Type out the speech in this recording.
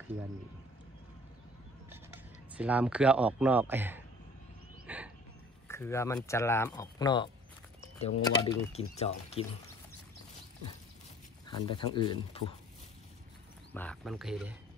เครือนี่ สิลามเครือออกนอก เครือมันจะลามออกนอก เดี๋ยวงัวดึงกินจ่องกิน หันไปทางอื่น ผู้ หมากมันก็เห็นเด้